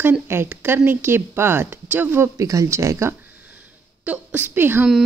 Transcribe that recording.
add करने के बाद जब वो पिघल जाएगा तो उस पर हम